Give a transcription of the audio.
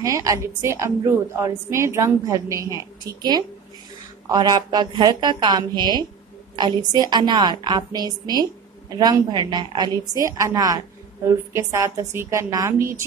है अलिफ से अमरूद और इसमें रंग भरने हैं, ठीक है। और आपका घर का काम है अलिफ से अनार, आपने इसमें रंग भरना है। अलिफ से अनार, हुरूफ के साथ तस्वीर का नाम लीजिए।